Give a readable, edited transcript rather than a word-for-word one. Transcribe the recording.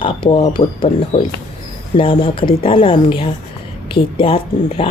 आपोआप उत्पन्न होईल. नामाकरिता नाम घ्या की त्यात.